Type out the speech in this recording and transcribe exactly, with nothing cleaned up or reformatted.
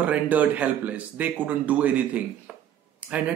Rendered helpless. They couldn't do anything. And at